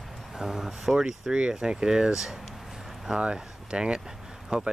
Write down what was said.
43, I think it is. Dang it. Hope I